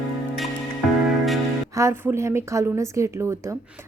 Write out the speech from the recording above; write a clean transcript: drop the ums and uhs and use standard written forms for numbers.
हार फूल ह्या मी खालूनच घेतलं होतं.